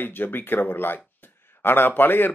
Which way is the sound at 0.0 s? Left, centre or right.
Left.